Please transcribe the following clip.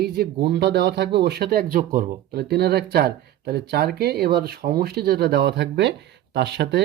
যে গুণটা দেওয়া থাকবে ওর সাথে এক যোগ করব, তাহলে 3 আর 1 4, তাহলে 4কে এবার সমষ্টি যেটা দেওয়া থাকবে তার সাথে।